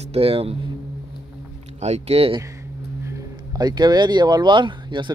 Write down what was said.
Hay que ver y evaluar y hacer.